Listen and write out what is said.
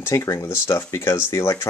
Tinkering with this stuff because the electronics.